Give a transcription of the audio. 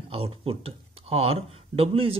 output, or W is